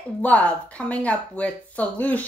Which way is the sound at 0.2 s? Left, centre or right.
Left.